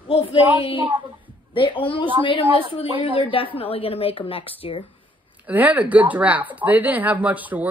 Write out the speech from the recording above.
Well, if they almost made them this year, they're definitely going to make them next year. They had a good draft. They didn't have much to worry.